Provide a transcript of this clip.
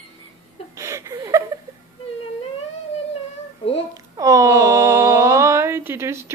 Oh. Oh, did.